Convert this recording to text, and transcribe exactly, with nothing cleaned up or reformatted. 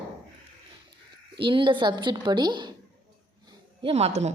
இந்த சப்ஸ்டியூட் படி இதை மாற்றணும்.